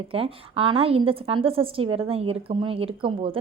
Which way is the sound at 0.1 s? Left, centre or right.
Right.